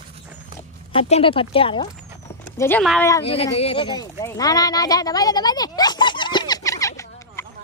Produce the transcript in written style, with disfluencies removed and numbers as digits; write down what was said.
ફત્તે ભાઈ ફત્તે આવ્યો, જોજે મારે. ના ના ના, જાય, દબાઈ દે, દબાઈ દે.